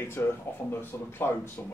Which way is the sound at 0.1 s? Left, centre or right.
Left.